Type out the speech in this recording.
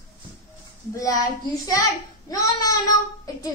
Blackie said, "No, no, no, it is